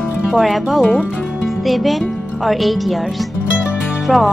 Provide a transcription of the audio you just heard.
for about 7 or 8 years. From